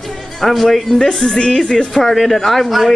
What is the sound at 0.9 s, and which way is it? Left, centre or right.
Speech, left.